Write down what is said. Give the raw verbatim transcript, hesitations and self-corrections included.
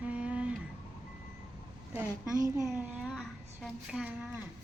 ค่ะ เปิดให้แล้วอ่ะเชิญค่ะ